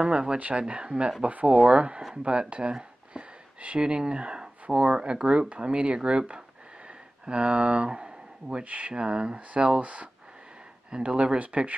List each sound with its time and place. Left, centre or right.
0.0 s speech: right
9.8 s speech: right
10.9 s speech: right
11.3 s speech: right